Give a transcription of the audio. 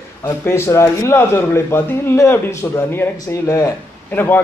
அவர் பேசுறார். இல்லாதவர்களை பார்த்து இல்லை அப்படின்னு சொல்றார். நீ எனக்கு செய்யல, என்ன.